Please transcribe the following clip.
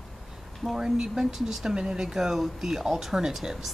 Lauren, you mentioned just a minute ago the alternatives.